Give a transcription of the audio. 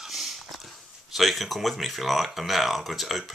So you can come with me if you like. And now I'm going to open.